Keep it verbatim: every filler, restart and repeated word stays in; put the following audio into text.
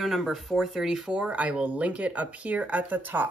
Number four thirty-four, I will link it up here at the top.